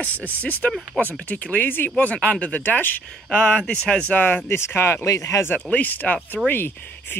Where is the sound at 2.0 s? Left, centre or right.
Left.